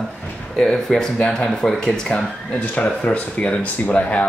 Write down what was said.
If we have some downtime before the kids come, and just try to throw stuff together and see what I have.